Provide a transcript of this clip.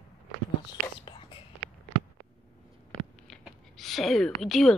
Monsters back. So, we do.